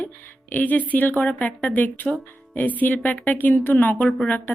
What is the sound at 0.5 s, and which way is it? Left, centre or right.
A woman's voice, left.